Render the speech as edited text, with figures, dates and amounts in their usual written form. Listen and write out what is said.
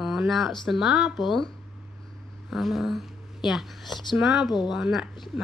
Oh, now it's the marble. Oh no. Yeah, it's a marble one. That